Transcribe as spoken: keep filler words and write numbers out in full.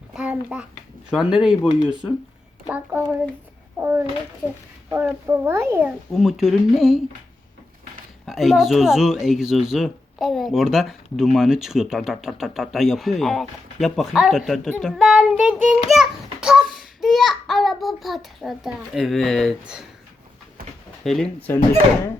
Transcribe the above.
Pembe. Şu an nereyi boyuyorsun? Bak orada, orada araba var ya. O motorun ne? Ha, egzozu, egzozu. Evet. Orada dumanı çıkıyor. Ta ta ta ta ta ta yapıyor ya. Evet. Yap bakayım. Ta ta ta ta. Ben dediğimde tak diye araba patladı. Evet. Helin sen de ne?